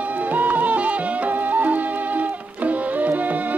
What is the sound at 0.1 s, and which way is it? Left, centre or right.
Music, right.